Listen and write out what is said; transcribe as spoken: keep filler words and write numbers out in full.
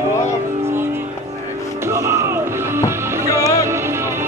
Come on!